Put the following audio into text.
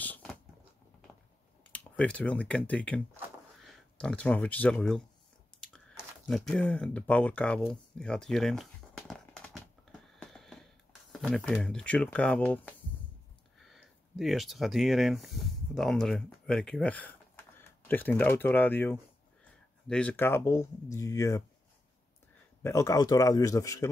Of eventueel een kenteken. Het hangt ervan wat je zelf wil. Dan heb je de powerkabel, die gaat hierin. Dan heb je de tulipkabel. De eerste gaat hierin. De andere werk je weg richting de autoradio. Deze kabel, die bij elke autoradio is dat verschillend.